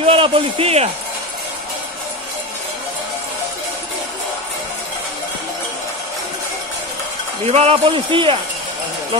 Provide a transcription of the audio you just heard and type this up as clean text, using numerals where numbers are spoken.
¡Viva la policía! ¡Viva la policía!